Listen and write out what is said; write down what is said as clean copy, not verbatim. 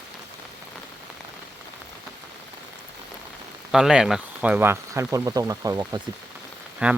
ຕອນแรกนะข้อยว่าคันฝนบ่ตกนะ ข้อยว่าข้อยสิหา